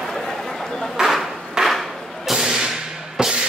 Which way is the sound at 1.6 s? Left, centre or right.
Right.